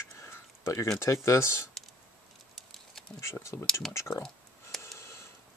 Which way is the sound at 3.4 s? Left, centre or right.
Left.